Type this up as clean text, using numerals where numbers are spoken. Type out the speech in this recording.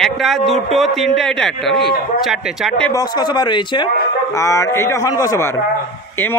একটা, দুটো, তিনটে, এটা একটা, নাকি চারটে, চারটে বক্স ক্রসওভার রয়েছে। আর এইটা horn crossover M।